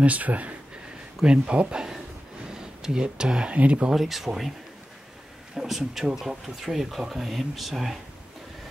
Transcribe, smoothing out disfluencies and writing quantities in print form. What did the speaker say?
For Grandpop to get antibiotics for him. That was from 2 o'clock to 3 o'clock AM, so.